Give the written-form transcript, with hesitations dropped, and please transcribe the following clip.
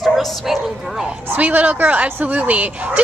A real sweet little girl. Sweet little girl, absolutely.